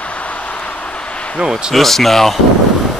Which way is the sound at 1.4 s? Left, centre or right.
Right.